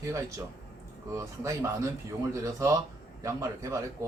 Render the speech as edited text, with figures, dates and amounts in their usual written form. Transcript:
피해가 있죠. 상당히 많은 비용을 들여서 양말을 개발했고.